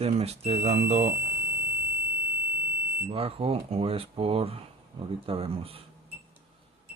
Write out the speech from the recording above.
Me esté dando bajo o es por, ahorita vemos.